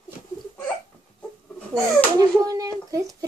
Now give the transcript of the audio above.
Punem, punem, punem cât.